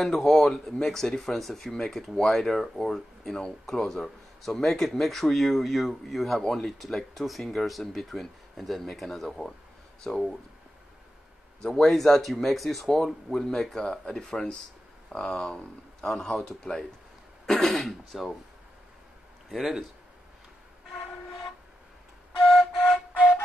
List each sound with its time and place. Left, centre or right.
0.0 s speech: centre
11.6 s speech: centre
19.5 s speech: centre
22.4 s flute: centre